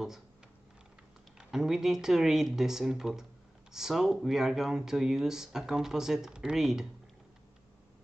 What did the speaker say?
And we need to read this input. So we are going to use a composite read.